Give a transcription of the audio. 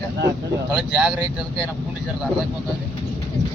ತಳ ಜಾಗ್ರ ಐತಿ, ಅದಕ್ಕೆ ನಮ್ಮ ಕುಂಡಿ ಜರ್ದ ಅರ್ಧಕ್ಕೆ ಬಂದದ.